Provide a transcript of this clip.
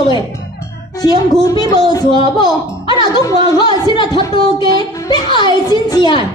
的，身躯边无娶某，啊，若讲外口的孙仔读倒家，欲爱真正。